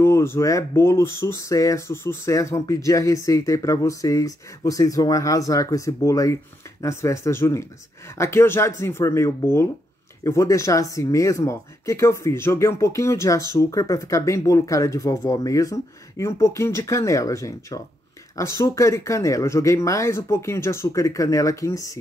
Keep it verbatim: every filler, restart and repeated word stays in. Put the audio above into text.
É bolo sucesso, sucesso. Vamos pedir a receita aí pra vocês. Vocês vão arrasar com esse bolo aí nas festas juninas. Aqui eu já desenformei o bolo. Eu vou deixar assim mesmo, ó. O que que eu fiz? Joguei um pouquinho de açúcar pra ficar bem bolo cara de vovó mesmo. E um pouquinho de canela, gente, ó. Açúcar e canela. Eu joguei mais um pouquinho de açúcar e canela aqui em cima.